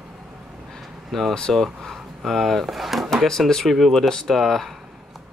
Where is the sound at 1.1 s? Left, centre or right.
Centre.